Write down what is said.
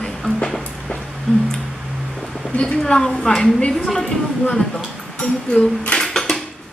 Dito na lang ako kain. Maybe makatikim mo na to. Thank you.